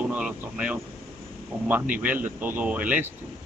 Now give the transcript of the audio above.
Uno de los torneos con más nivel de todo el este.